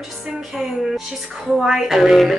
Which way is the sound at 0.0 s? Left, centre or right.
Centre.